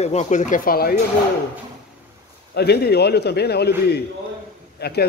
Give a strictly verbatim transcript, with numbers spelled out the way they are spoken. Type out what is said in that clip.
Alguma coisa quer falar aí, eu vou... Aí vende óleo também, né? Óleo de... Aqui é